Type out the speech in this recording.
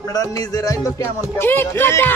আপনারা নিজেরাই তো কেমন কেমন।